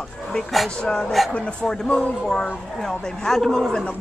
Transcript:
Because they couldn't afford to move, or, you know, they've had to move and the